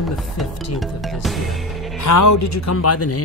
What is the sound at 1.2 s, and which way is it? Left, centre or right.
Music, centre.